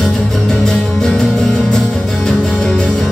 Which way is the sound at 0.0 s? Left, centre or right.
Centre.